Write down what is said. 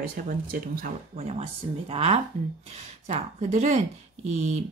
세 번째 동사 원형 왔습니다. 자, 그들은 이